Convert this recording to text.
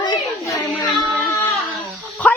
ค่อย